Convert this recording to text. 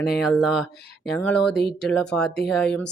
അല്ലാ, ഞങ്ങൾ ഓതിയിട്ടുള്ള ഫാത്തിഹയും.